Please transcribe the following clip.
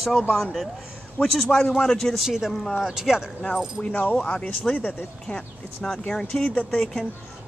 So bonded, which is why we wanted you to see them together. Now, we know, obviously, that it's not guaranteed that they can